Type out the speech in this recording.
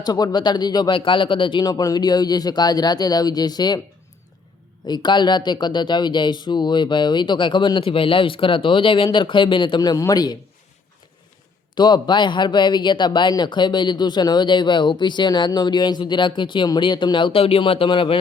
Support બતાડી દીજો ભાઈ. કાલે કદાચ એનો પણ વિડીયો આવી જશે કે આજ રાતે જ આવી જશે. એ કાલ રાતે કદાચ આવી જાય, શું હોય ભાઈ, હવે એ તો કાંઈ ખબર નથી ભાઈ. લાવીશ ખરા. તો હવે જ આવી અંદર ખાઈ બેને તમને મળીએ. તો ભાઈ હારભાઈ આવી ગયા હતા બહાર ને ખાઈ બાઈ લીધું છે અને હવે જ આવી ભાઈ ઓફિસે. અને આજનો વિડીયો અહીં સુધી રાખીએ છીએ. મળીએ તમને આવતા વિડીયોમાં. તમારા ભાઈ.